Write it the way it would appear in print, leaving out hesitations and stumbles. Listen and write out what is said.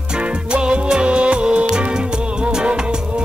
Whoa, whoa, whoa.